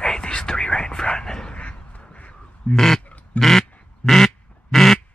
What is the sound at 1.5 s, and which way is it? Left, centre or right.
Duck, left.